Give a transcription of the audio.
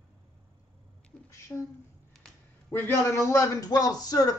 We've got an 11-12 certified.